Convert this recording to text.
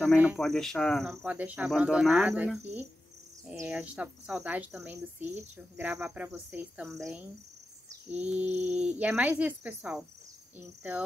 Também não pode deixar abandonado aqui. É, a gente tá com saudade também do sítio, gravar pra vocês também. E é mais isso, pessoal. Então.